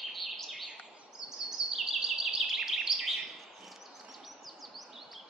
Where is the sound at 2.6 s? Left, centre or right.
Centre.